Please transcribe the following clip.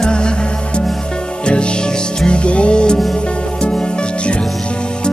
As she stood on the jetty.